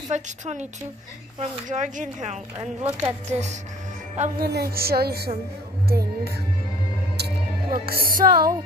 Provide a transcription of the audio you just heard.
FX22 from Georgian Hound, and look at this. I'm gonna show you something. Look, so.